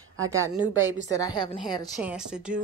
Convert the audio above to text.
I got new babies that I haven't had a chance to do.